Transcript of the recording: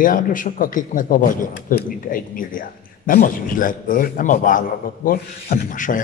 Milliárdosok, akiknek a vagyona több mint 1 milliárd. Nem az üzletből, nem a vállalatból, hanem a saját.